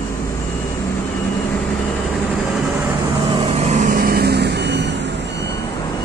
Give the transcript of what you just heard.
(no speech)